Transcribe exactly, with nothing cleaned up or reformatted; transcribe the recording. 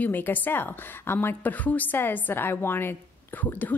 You make a sale. I'm like, but who says that I wanted, who, who